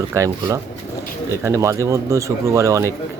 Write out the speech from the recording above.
কায়েমকোলা। এখানে মাঝে মধ্যে শুক্রবারে অনেক।